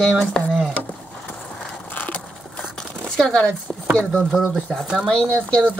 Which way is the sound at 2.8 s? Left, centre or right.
Centre.